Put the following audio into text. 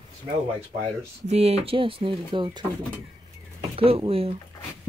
Smells like spiders. VHS need to go to the Goodwill.